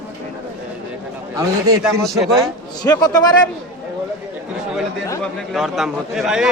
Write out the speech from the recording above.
আমি যদি 3100 কই সে কত পারেন? দরদাম হচ্ছে।